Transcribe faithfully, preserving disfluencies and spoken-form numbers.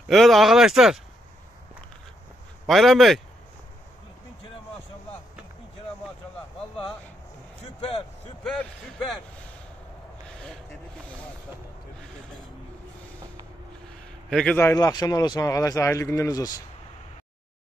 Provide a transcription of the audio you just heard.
Evet arkadaşlar. Bayram Bey. kırk bin kere maşallah, kırk bin kere maşallah. Vallahi süper, süper, süper. Evet, tebrik ederim. Maşallah, tebrik ederim. Herkese hayırlı akşamlar olsun arkadaşlar. Hayırlı günleriniz olsun.